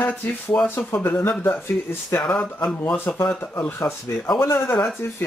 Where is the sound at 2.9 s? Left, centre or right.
Left.